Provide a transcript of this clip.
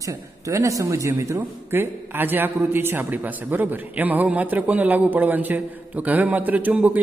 છે. તો એને સમજીએ મિત્રો કે આ જે આકૃતિ છે આપણી પાસે, બરોબર, એમાં હવે માત્ર કોને લાગુ પડવાનું છે? તો કે હવે માત્ર ચુંબકીય.